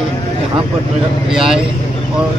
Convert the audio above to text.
यहाँ पर ले आए और।